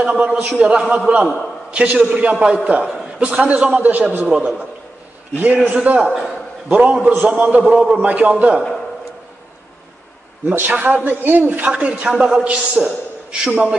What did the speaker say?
Payg'ambarimiz shunday rahmat bilan kechirib turgan paytda biz qanday zamonda yashayapmiz, birodarlar? Yer yuzida biron bir zamonda, biror bir makonda shaharning eng faqir, kambag'al kishisi shu mamlakat.